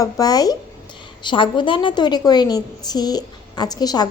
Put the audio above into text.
সবাই। সাগুদানা তৈরি করে নিচ্ছি। আজকে।